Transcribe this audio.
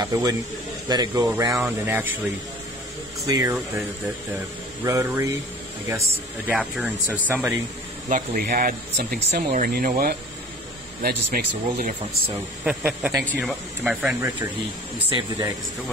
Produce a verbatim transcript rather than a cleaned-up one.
It wouldn't let it go around and actually clear the, the, the rotary, I guess, adapter. And so somebody luckily had something similar, and you know what? That just makes a world of difference. So thanks you to my, to my friend Richard. He, he saved the day, because if it